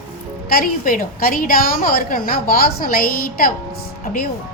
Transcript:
கருகி போயிடும். கருகிடாமல் வறுக்கணும்னா வாசம் லைட்டாக அப்படியே.